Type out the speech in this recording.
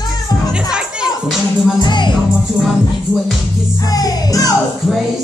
Just like this. Hey. Hey. Go. Crazy.